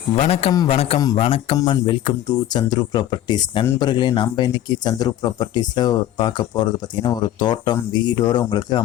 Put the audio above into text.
வணக்கம் வணக்கம் வணக்கம் and welcome to Chandru properties. நண்பர்களே, நம்ம இன்னைக்கு சந்துரு ப்ராப்பர்ட்டிஸில் பார்க்க போகிறது பார்த்தீங்கன்னா ஒரு தோட்டம் வீடோடு உங்களுக்கு.